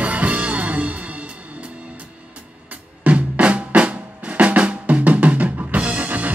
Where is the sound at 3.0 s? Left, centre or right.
Right.